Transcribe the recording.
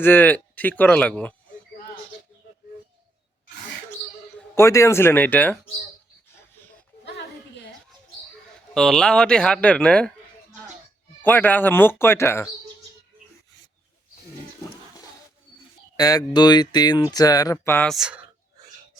যে ঠিক করা লাগবো। কই দিয়ে আনছিলেন এটা? ও লাউহাটি হাটের না? কয়টা আছে মুখ কয়টা? 1 2 3 4 5।